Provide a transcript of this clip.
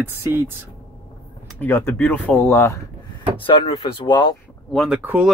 Seats. You got the beautiful sunroof as well. One of the coolest